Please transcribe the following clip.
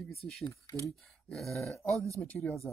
PVC sheets. All these materials are.